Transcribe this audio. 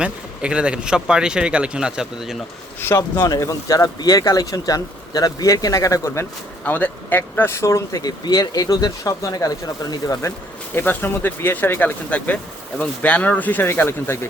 এখানে দেখেন সব পার্টি শাড়ি কালেকশন আছে আপনাদের জন্য, সব ধরনের। এবং যারা বিয়ের কালেকশন চান, যারা বিয়ের কেনাকাটা করবেন, আমাদের একটা শোরুম থেকে বিয়ের A to Z সব ধরনের কালেকশন আপনারা নিতে পারবেন। এই পাশটার মধ্যে বিয়ের শাড়ি কালেকশন থাকবে এবং বেনারসি শাড়ি কালেকশন থাকবে।